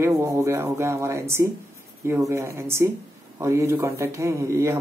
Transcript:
वो हो गया हमारा NC, ये हो गया NC, और ये जो कॉन्टैक्ट है ये।